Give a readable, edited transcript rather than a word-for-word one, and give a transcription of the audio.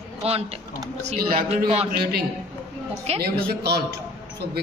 Cont. The library we are creating. Okay. Name is a cont. So.